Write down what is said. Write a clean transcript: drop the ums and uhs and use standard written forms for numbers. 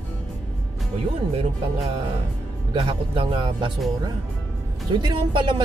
O yun, meron pang naghahakot ng basura. So hindi naman pala.